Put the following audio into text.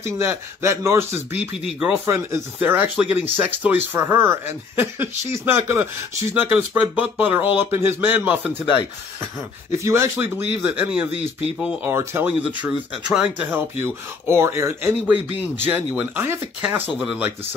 That narcissist BPD girlfriend is, they're actually getting sex toys for her, and she's not gonna spread butt butter all up in his man muffin today. If you actually believe that any of these people are telling you the truth, trying to help you, or are in any way being genuine, I have a castle that I'd like to sell.